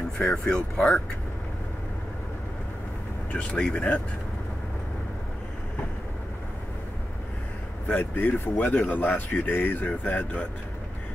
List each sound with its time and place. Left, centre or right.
0.2 s speech: centre
3.3 s speech: centre
7.9 s speech: left